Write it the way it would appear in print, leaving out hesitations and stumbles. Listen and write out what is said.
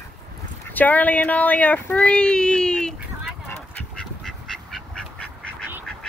Charlie and Ollie are free.